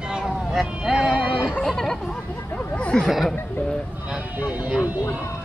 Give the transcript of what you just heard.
Nantinya.